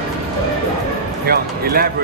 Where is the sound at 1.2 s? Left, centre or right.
Right.